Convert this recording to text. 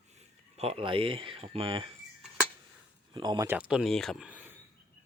เพราะไหลออกมา มันออกมาจากต้นนี้ครับ